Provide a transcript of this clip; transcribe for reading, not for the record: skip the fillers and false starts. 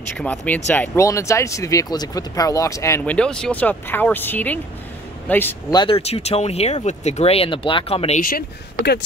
Come off me inside. Rolling inside, you see the vehicle is equipped with power locks and windows. You also have power seating. Nice leather two-tone here with the gray and the black combination. Look at the